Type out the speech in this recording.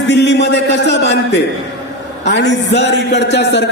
दिल्लीमध्ये कसं बांधते आणि जर इकडच्या सरकार.